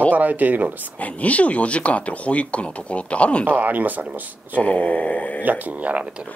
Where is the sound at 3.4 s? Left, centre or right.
Right.